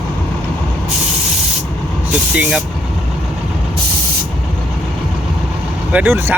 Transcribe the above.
สุดจริงครับ วัยรุ่น